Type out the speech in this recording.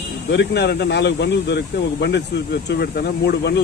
దొరికినారంటే 4 బండ్లు దొరికితే ఒక బండి చూపెడతాను, 3 బండ్లు.